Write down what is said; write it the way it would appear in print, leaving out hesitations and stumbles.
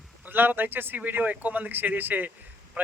ప్రజలారా, దయచేసి ఈ వీడియో ఎక్కువ మందికి షేర్ చేసే.